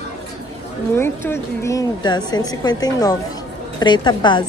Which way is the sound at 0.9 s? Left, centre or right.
Centre.